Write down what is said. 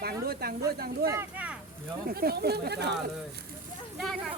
ตังค์ด้วยตังค์ด้วยตังค์ด้วย เดี๋ยวไม่กล้าเลย ได้ค่ะ